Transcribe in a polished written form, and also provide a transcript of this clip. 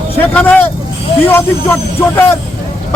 সেখানে বিরোধী জোটের।